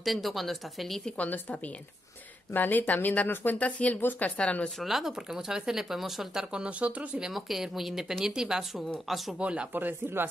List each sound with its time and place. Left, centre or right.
0.0 s speech: centre
1.1 s speech: left
4.8 s speech: centre
6.5 s speech: right
7.2 s speech: centre
9.0 s speech: centre
9.4 s speech: right
9.8 s speech: right